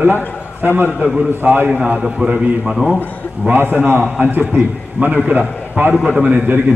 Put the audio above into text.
సమర్థ గురు సాయినాథ పురవి మనో వాసన అని చెప్పి మనం ఇక్కడ పాడుకోవటం అనేది జరిగింది.